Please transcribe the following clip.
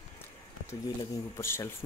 तो ये लगेंगे ऊपर शेल्फ।